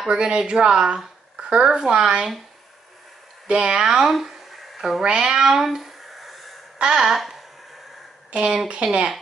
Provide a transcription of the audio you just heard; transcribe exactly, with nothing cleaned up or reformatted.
We're gonna draw curved line down, around, up, and connect.